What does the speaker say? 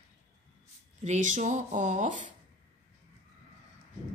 Ratio of.